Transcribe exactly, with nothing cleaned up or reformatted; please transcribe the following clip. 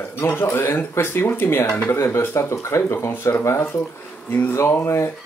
Non so, in questi ultimi anni, per esempio, è stato, credo, conservato in zone.